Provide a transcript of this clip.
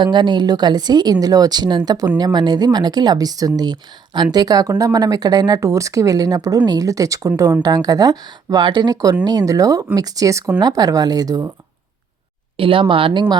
గంగ నీళ్లు కలిసి ఇందులో వచ్చినంత పుణ్యం అనేది మనకి లభిస్తుంది. అంతేకాకుండా మనం ఎక్కడైనా టూర్స్కి వెళ్ళినప్పుడు నీళ్లు తెచ్చుకుంటూ ఉంటాం కదా, వాటిని కొన్ని ఇందులో మిక్స్ చేసుకున్నా పర్వాలేదు. ఇలా మార్నింగ్.